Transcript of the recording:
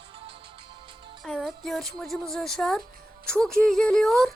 Evet, yarışmacımız Yaşar. Çok iyi geliyor.